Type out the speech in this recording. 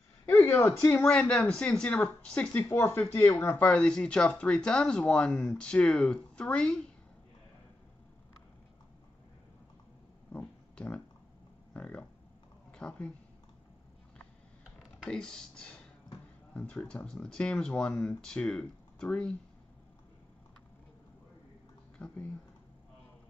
Here we go, Team Random, CNC number 6458. We're going to fire these each off 3 times. 1, 2, 3. Oh, damn it. There we go. Copy. Paste. And 3 times on the teams. 1, 2, 3. Copy.